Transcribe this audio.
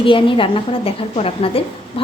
বিরিয়ানি রান্না করা দেখার পর আপনাদের।